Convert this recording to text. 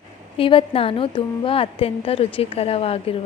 ಇವತ್ತು ನಾನು ತುಂಬ ಅತ್ಯಂತ ರುಚಿಕರವಾಗಿರುವ.